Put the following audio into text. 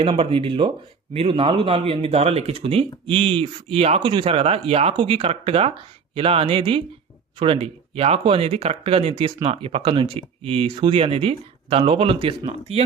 Number నీడిల్లో మీరు 4 4 8 దారాలు ఎక్కించుకుని ఈ ఆకు చూశారు కదా, ఈ ఆకుకి కరెక్ట్గా ఇలా అనేది చూడండి, ఈ ఆకు అనేది కరెక్ట్గా నేను తీస్తున్నా ఈ పక్క నుంచి, ఈ సూది అనేది దాని లోపల నుంచి తీస్తున్నా.